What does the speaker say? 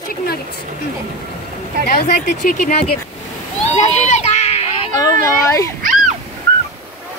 Chicken nuggets. That was like the chicken nugget. Oh my.